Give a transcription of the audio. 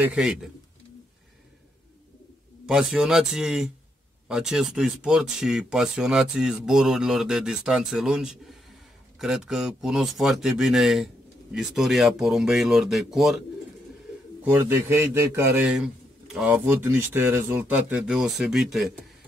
Heide. Pasionații acestui sport și pasionații zborurilor de distanțe lungi cred că cunosc foarte bine istoria porumbeilor de Cor, Cor de Heide, care a avut niște rezultate deosebite.